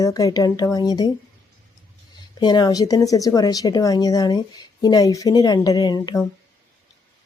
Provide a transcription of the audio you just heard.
ആയിട്ടാണ് കേട്ടോ വാങ്ങിയത്. അപ്പോൾ ഞാൻ ആവശ്യത്തിനനുസരിച്ച് കുറേശ്ശായിട്ട് വാങ്ങിയതാണ്. ഈ നൈഫിന് 2.5 ആണ് കേട്ടോ.